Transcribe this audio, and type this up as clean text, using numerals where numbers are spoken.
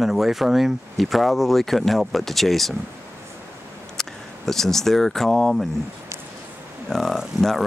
Away from him, he probably couldn't help but to chase him. But since they're calm and not